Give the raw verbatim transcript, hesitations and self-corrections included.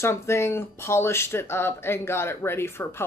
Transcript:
Something, polished it up, and got it ready for publication.